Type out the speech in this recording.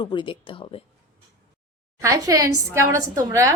পুরোপুরি দেখতে হবে। হাই ফ্রেন্ডস, কেমন আছো তোমরা?